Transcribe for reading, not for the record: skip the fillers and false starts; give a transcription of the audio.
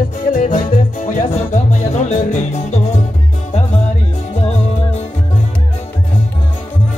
Yo le doy tres, voy a su cama, ya no le rindo. Tamarindo.